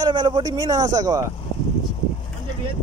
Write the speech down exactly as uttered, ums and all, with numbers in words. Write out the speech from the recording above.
மேல மேல போட்டு மீன் நாசாக்கவா?